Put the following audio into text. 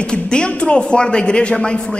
Que dentro ou fora da igreja é má influência.